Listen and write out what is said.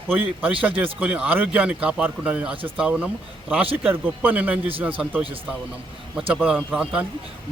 పోయి పరీక్షలు చేసుకొని ఆరోగ్యాన్ని కాపాడుకుంటారని ఆశిస్తూ ఉన్నాము. రాజశేఖర్ గొప్ప నిర్ణయం చేసిన సంతోషిస్తూ ఉన్నాము. మత్స్య ప్రాంతానికి.